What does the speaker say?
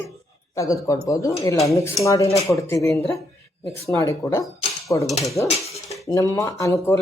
ತೆಗೆದುಕೊಡ್ಬೋದು. ಇಲ್ಲ ಮಿಕ್ಸ್ ಮಾಡಿನೇ ಕೊಡ್ತೀವಿ ಅಂದರೆ ಮಿಕ್ಸ್ ಮಾಡಿ ಕೂಡ ಕೊಡಬಹುದು. ನಮ್ಮ ಅನುಕೂಲ.